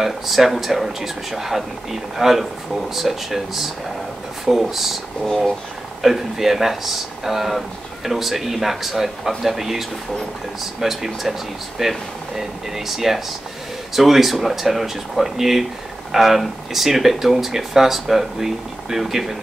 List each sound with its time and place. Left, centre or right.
0.0 s speech: centre
6.0 s speech: centre